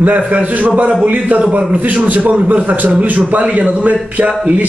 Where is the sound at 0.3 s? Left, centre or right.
Right.